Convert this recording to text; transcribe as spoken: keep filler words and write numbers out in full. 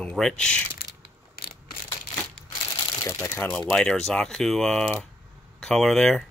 Rich. You got that kind of lighter Zaku uh, color there.